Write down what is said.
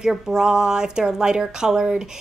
your bra if they're lighter colored.